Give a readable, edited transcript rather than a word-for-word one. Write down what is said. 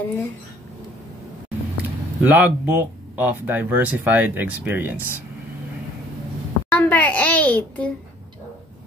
Logbook of Diversified Experience. Number 8.